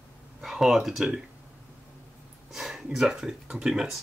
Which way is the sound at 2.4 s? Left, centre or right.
Centre.